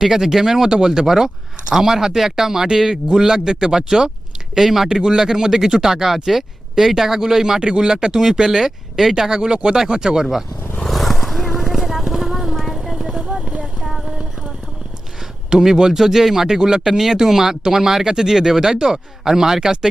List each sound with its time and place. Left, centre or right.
0.0 s speech: centre
9.3 s speech: right
10.8 s vehicle: centre
12.5 s clip-clop: centre
13.4 s clip-clop: right
13.8 s a sound: centre
15.4 s speech: centre